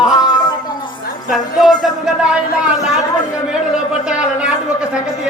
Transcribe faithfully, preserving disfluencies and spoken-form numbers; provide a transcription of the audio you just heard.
సంతోషముగా నాయన నాటి మేడలో పట్టాల నాటి ఒక సంగతి.